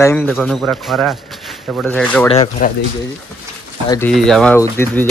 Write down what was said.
Time ଦେଖନ୍ତୁ, ପୁରା ଖରା ସେପଟେ ସାଇଡ଼୍ରେ ବଢ଼ିଆ ଖରା ଦେଇଛି ଆଜି। ଏଠି ଆମର ଉଦିତ ବି।